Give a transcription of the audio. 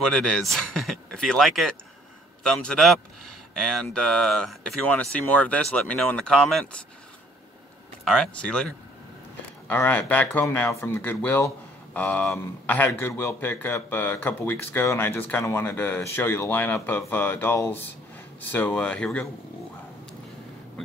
What it is. If you like it, thumbs it up. And if you want to see more of this, let me know in the comments. All right, see you later. All right, back home now from the Goodwill. I had a Goodwill pickup a couple weeks ago, and I just kind of wanted to show you the lineup of dolls. So here we go. We